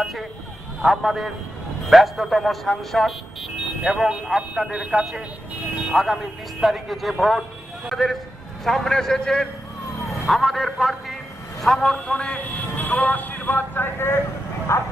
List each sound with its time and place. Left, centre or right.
0.8 s a man's voice: centre; by 14.2 s left
14.7 s vehicle: left